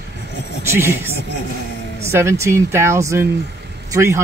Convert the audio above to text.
Jeez. 17,300.